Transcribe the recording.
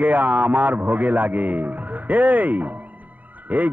আমার ভোগে লাগে। এই এই।